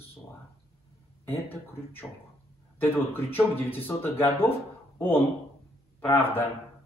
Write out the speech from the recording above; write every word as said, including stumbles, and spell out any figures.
Это крючок. Вот этот вот крючок девятисотых годов, он, правда,